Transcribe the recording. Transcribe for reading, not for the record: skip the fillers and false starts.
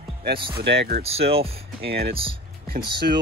That's the dagger itself, and it's concealed.